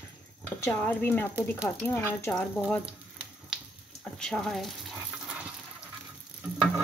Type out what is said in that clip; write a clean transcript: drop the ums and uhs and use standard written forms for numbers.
अचार भी मैं आपको दिखाती हूँ, हमारा अचार बहुत अच्छा है।